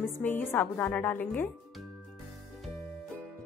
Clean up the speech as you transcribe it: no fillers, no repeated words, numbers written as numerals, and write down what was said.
इसमें ये साबूदाना डालेंगे।